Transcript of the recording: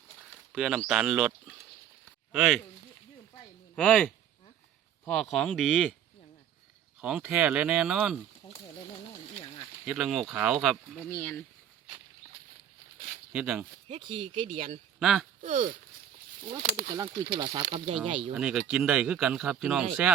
เพื่อน้ำตาลลด เฮ้ย เฮ้ย พ่อของดี ของแท้เลยแน่นอน ของแท้เลยแน่นอนอีหยังอ่ะ เห็ดละโงกขาวครับ บ่แม่น เห็ดหยัง เฮ็ดขี้ไก่เดียน นะ เออ โอ้ย พอดีกำลังคุยโทรศัพท์กับยายใหญ่อยู่ อันนี้ก็กินได้คือกันครับพี่น้อง กินได้ แซ่บ